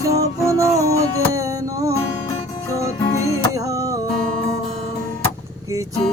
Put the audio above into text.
স্বপ্ন যেন সত্যি হয়। কিছু।